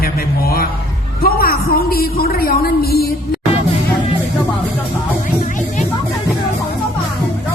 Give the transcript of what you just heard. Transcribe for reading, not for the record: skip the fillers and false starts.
แทบไม่พอ เพราะว่าของดีของระยองนั้นมี เจ้าบ่าวหรือเจ้าสาว ต้องเป็นของเจ้าบ่าว